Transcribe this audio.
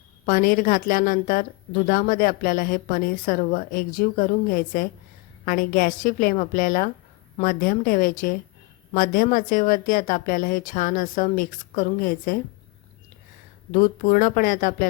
पनीर घातल्यानंतर दुधामध्ये आपल्याला हे पनीर सर्व एकजीव करून घ्यायचं आहे आणि गॅसची फ्लेम आपल्याला मध्यम ठेवायची आहे. मध्यम आचेवरती आता आपल्याला हे छान असं मिक्स करून घ्यायचं आहे. दूध पूर्णपणे आता आपल्याला.